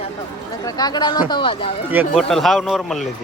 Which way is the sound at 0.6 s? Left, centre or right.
Centre.